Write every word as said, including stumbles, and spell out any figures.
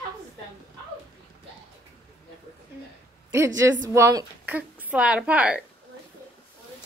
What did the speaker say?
I'll be back. Never come back. It just won't slide apart.